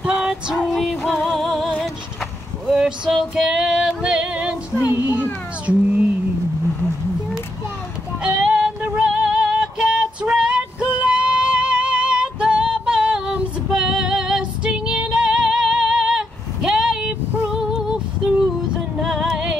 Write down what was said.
Ramparts we watched were so gallantly streaming, and the rocket's red glare, the bombs bursting in air, gave proof through the night.